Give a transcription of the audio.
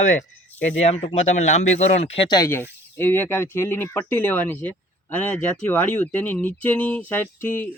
આવે કે જે આમ ટૂંકમાં તમે લાંબી કરો ને ખેંચાઈ જાય એવી એક આવી થેલીની પટ્ટી લેવાની છે અને જ્યાંથી વાળ્યું તેની નીચેની સાઈડથી.